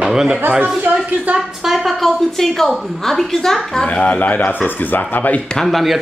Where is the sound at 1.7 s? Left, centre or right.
Centre.